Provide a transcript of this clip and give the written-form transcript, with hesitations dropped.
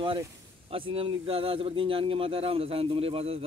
द्वारे। असिन दादा जानकी माता राम रसायन तुमरे पास।